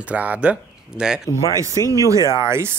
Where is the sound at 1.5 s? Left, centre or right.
Right.